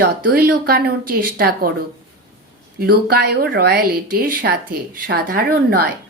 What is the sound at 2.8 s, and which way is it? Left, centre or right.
Speech, right.